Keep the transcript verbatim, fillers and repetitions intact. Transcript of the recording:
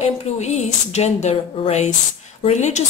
Employees' gender, race, religious.